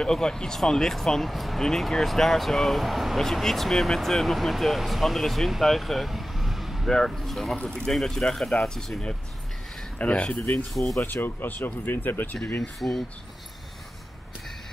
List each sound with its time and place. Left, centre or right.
0.0 s speech: centre
6.9 s speech: centre
9.9 s speech: left
10.7 s speech: centre
11.1 s speech: left
12.8 s speech: left